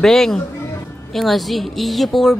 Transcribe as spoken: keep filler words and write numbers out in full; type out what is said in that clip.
Bank. Ya nggak sih? Iya, power.